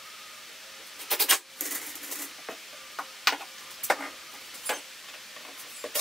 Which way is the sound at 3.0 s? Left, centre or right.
Centre.